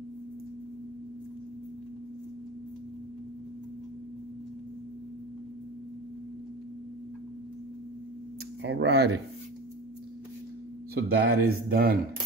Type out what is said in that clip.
Alrighty, so that is done.